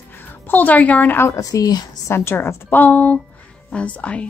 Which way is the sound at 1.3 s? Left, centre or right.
Left.